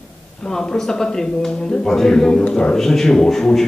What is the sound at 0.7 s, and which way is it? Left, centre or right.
Speech, centre.